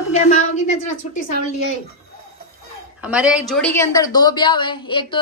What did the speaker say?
ब्याह में आओगी ना जरा छुट्टी सावन लिए। हमारे जोड़ी के अंदर दो ब्याह है, एक तो।